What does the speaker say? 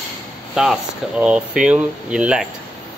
Dust or fume inlet.